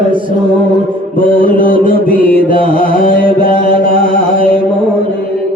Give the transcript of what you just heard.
রাসূল, বলুন বিদায় বেলায় মোরে।